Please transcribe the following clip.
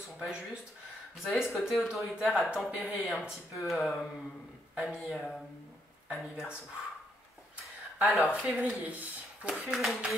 Sont pas justes. Vous avez ce côté autoritaire à tempérer un petit peu, ami Verseau. Alors, février. Pour février,